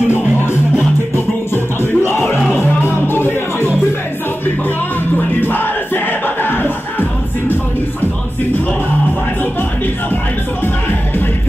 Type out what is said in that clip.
Louder! Dancing.